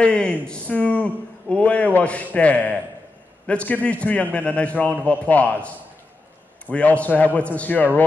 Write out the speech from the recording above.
Sue Uewashte. Let's give these two young men a nice round of applause. We also have with us here our